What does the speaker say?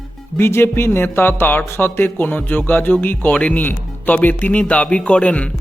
BJP নেতা তার সাথে কোনো যোগাযোগই করেনি। তবে তিনি দাবি করেন,